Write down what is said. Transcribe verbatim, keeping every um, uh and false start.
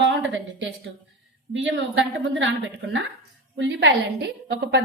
బాగుంటుందండి టేస్ట్. బియ్యం ఒక గంట ముందు నానబెట్టుకున్న. ఉల్లిపాయలండి ఒక పది.